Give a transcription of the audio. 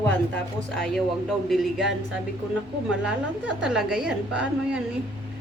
Tapos ayaw, wag daw diligan. Sabi ko, naku, malalanta talaga yan. Paano yan eh?